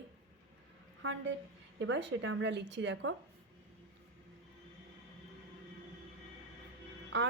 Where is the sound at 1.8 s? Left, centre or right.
Right.